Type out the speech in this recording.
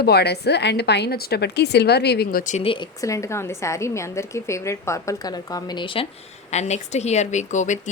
Borders and పైన వచ్చేటప్పటికి silver weaving వచ్చింది. ఎక్సలెంట్గా ఉంది శారీ. మీ అందరికీ favourite purple colour combination. And next here we go with.